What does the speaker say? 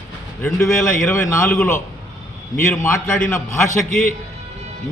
2024లో మీరు మాట్లాడిన భాషకి.